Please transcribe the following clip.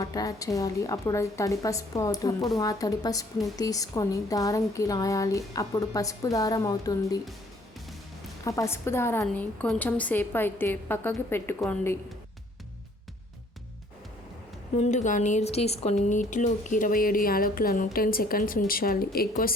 Water add చేయాలి. అప్పుడు అది తడి పసుపు అవుతుంది. అప్పుడు ఆ తడి పసుపుని తీసుకొని దారంకి రాయాలి. అప్పుడు పసుపు దారం అవుతుంది. ఆ పసుపు దారాన్ని కొంచెం సేపు అయితే పక్కకి పెట్టుకోండి. ముందుగా నీరు తీసుకొని నీటిలోకి 27 యాలకులను 10 సెకండ్స్ ఉంచాలి. ఎక్కువ.